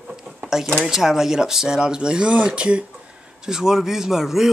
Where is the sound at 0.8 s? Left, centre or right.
Centre.